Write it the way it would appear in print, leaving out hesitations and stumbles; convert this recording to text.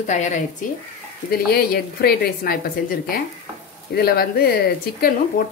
தயாராகிடுச்சு. இதுலேயே egg fried rice நான் இப்போ செஞ்சுருக்கேன். இதில் வந்து சிக்கனும் போட்டு.